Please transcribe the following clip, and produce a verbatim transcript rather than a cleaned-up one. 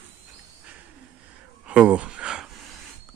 হ'ব।